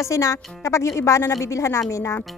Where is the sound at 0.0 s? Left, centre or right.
Left.